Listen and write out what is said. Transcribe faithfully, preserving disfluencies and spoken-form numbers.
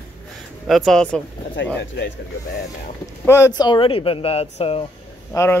That's awesome. That's how you know today's gonna go bad now. Well, it's already been bad, so I don't